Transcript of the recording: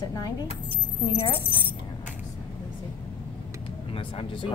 At 90? Can you hear it? Unless I'm just.